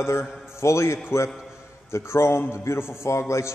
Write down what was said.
Leather, fully equipped, the chrome, the beautiful fog lights.